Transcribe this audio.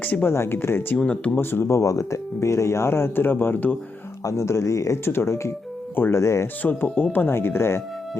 Flexible ಆಗಿದ್ದರೆ ಜೀವನ ತುಂಬ ಸುಲಭವಾಗುತ್ತೆ. ಬೇರೆ ಯಾರ ಹತ್ತಿರ ಬಾರ್ದು ಅನ್ನೋದರಲ್ಲಿ ಹೆಚ್ಚು ತೊಡಗಿಕೊಳ್ಳದೆ ಸ್ವಲ್ಪ ಓಪನ್ ಆಗಿದ್ದರೆ.